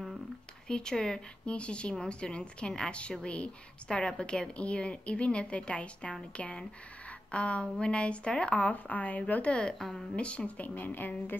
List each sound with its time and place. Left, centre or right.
0.7 s a woman's voice: centre
9.8 s a woman's voice: centre
10.1 s speech: left